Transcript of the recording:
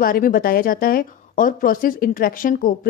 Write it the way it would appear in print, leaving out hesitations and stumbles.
बारे में बताया जाता है और प्रोसेस इंटरेक्शन को।